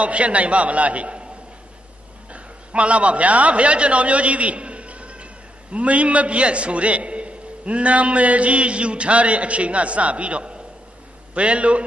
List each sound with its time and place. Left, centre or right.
0.0 s a man's voice: right
2.3 s a man's voice: right